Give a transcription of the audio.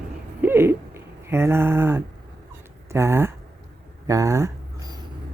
แครอท จ๋า จ๋า